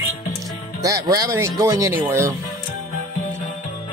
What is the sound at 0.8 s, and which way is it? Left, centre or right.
Speech, centre.